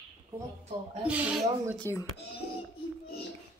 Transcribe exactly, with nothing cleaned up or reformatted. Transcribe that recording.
What the F is wrong with you?